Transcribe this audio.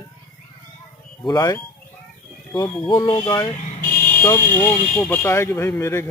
बुलाए। तो अब वो लोग आए, तब वो उनको बताया कि भाई मेरे घर।